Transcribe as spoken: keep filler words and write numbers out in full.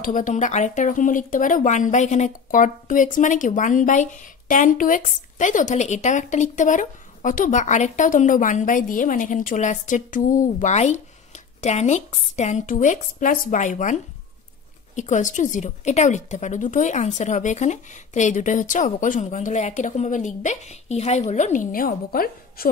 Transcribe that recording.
অথবা তোমরা আরেকটা রকমও লিখতে পারো, ওয়ান বাই এখানে কট টু এক্স মানে কি one by tan two x, তাই তো? তাহলে এটাও একটা লিখতে পারো, অথবা আরেকটাও তোমরা ওয়ান বাই দিয়ে, মানে এখানে চলে আসছে two y tan x tan two x plus y one equals to zero, এটাও লিখতে পারো। দুটোই আনসার হবে এখানে। তাহলে এই দুটোই হচ্ছে অবকল সমীকরণ। তাহলে একই রকমভাবে লিখবে, ইহাই হলো নির্ণেয় অবকল।